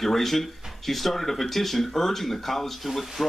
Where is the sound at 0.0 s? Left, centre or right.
Centre.